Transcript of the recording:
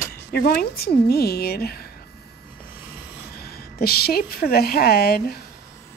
You're going to need the shape for the head.